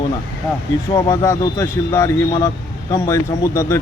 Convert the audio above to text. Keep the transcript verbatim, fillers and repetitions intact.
ना. हा. ही शोभा जाधव तहसीलदार ही मला कंबाईनचा मुद्दा.